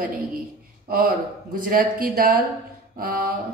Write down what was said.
बनेगी। और गुजरात की दाल।